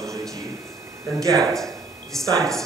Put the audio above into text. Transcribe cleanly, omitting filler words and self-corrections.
Житті. And get it. Дістаньтеся.